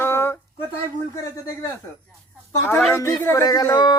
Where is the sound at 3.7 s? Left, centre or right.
Left.